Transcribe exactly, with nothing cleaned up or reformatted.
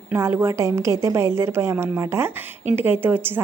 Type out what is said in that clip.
నాలుగు ఆ టైంకి అయితే బయలుదేరిపోయామన్నమాట. ఇంటికైతే వచ్చి.